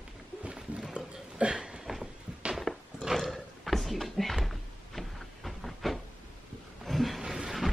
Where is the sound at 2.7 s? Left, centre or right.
Centre.